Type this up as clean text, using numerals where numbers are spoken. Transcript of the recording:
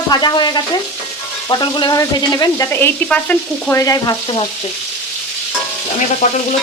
ভাজা হয়ে গেছে। পটলগুলো এভাবে ভেজে নেবেন যাতে 80% কুক হয়ে যায় ভাজতে ভাজতে। আমি এবার পটলগুলো